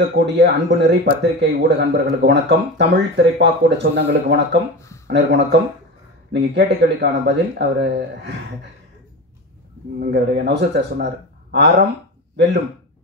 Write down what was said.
கூடிய அன்பு நிறை பத்திரிகை ஊடக அன்பர்களுக்கு வணக்கம். தமிழ் திரைப்பாக்கூட சொந்தங்களுக்கு வணக்கம். அனைவருக்கும் வணக்கம். நீங்கள் கேட்ட கேள்விக்கான பதில் அவர் எங்களுடைய நௌசத் சார் சொன்னார், அறம் வெல்லும்.